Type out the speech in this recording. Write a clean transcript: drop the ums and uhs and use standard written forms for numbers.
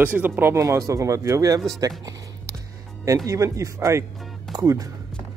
This is the problem I was talking about. Here we have the stack, and even if I could